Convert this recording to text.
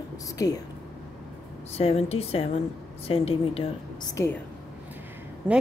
Square, 77 centimeter square.